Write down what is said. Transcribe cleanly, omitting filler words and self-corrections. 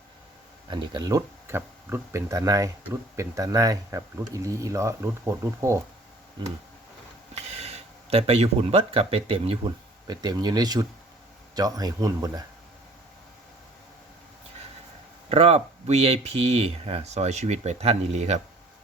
อันนี้ก็หลุดครับหลุดเป็นตาหนายหลุดเป็นตาหนายครับหลุดอีหลีอีหลอหลุดโพดหลุดโพ แต่ไปอยู่พุ่นเบิดครับไปเต็มอยู่พุ่นไปเต็มอยู่ในชุด เจาะให้หุ้นพุ่นนะ รอบ VIP ซอยชีวิตไปท่านอีหลีครับ